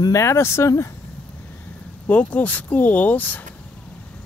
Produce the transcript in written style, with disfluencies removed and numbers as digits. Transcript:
Madison Local Schools.